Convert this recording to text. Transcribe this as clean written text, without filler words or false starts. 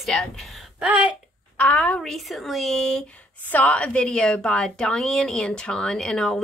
But I recently saw a video by Diane Antonne, and I'll